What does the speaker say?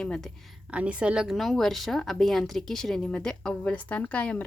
मध्ये आणि सलग 9 वर्ष अभियांत्रिकी श्रेणीमध्ये अव्वल स्थान कायम.